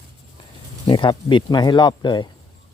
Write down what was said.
นี่ครับ บิดมาให้รอบเลย